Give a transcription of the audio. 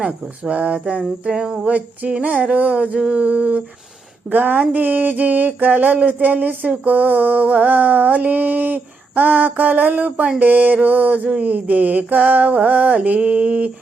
మనకు స్వాతంత్ర్యం వచ్చిన రోజు. గాంధీజీ కలలు తెలుసుకోవాలి, ఆ కలలు పండే రోజు ఇదే కావాలి.